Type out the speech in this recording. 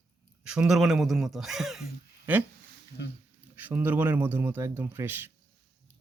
সুন্দরবনের মধুর মতো। হ্যাঁ, সুন্দরবনের মধুর মতো একদম ফ্রেশ।